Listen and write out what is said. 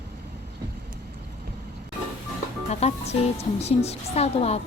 다 같이 점심 식사도 하고.